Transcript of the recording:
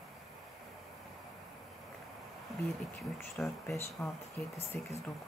1, 2, 3, 4, 5, 6, 7, 8, 9.